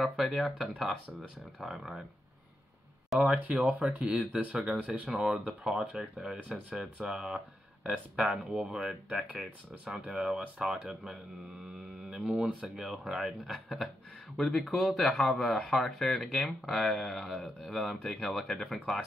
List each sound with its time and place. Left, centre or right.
0.0 s speech: centre
3.3 s speech: right
5.0 s speech: centre
6.5 s speech: centre
13.5 s speech: centre